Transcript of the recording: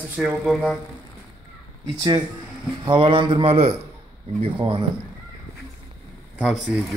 Şey olduğundan içi havalandırmalı bir kovanı tavsiye ediyorum.